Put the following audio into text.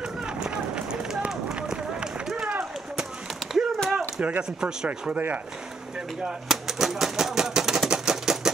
Get out! Get him out! Yeah, I got some first strikes. Where they at? Okay, we got far left.